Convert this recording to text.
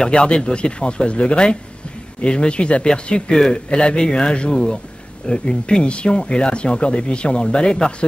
Regardé le dossier de Françoise Legret et je me suis aperçu qu'elle avait eu un jour une punition, et là, il y a encore des punitions dans le ballet, parce